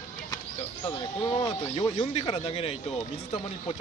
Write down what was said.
ただね、このままだと呼んでから投げないと水玉にポチ。